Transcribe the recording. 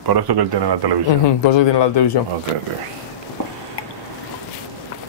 Por eso que él tiene la televisión. Por eso que tiene la televisión. Ok.